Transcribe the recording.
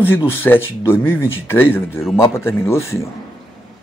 11/7/2023, aventureiro, o mapa terminou assim, ó.